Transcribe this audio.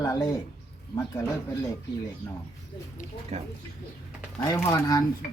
ละเลข มันก็เลยเป็นเลขพี่เลขน้อง ครับ ไปฮอดหัน